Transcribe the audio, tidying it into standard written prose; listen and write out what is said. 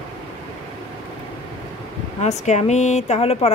আজকে আমি তাহলে।